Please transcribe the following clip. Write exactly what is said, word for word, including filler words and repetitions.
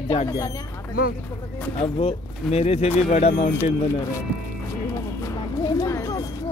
जाग गया। अब वो मेरे से भी बड़ा माउंटेन बना रहा है।